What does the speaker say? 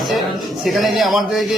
সেখানে যে আমাদের যে।